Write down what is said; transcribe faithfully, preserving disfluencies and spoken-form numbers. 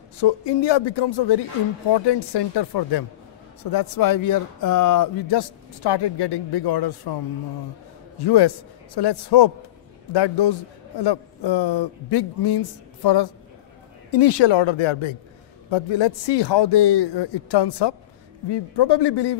So India becomes a very important center for them. So that's why we are uh, we just started getting big orders from uh, U S. So let's hope that those uh, uh, big means for us initial order they are big, but we, let's see how they uh, it turns up. We probably believe.